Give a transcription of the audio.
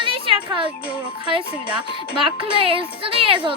시작하도록 하겠습니다. 마크레일 3에서.